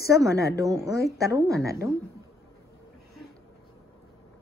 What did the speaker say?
Sa man na dong, oy, tarungan na dong.